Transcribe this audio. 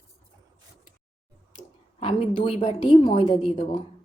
আমি 2 বাটি ময়দা দিয়ে দেবো।